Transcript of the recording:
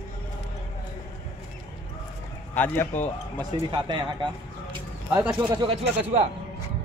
आज ही आपको मछली दिखाते हैं यहाँ का। अरे कछुआ कछुआ कछुआ कछुआ।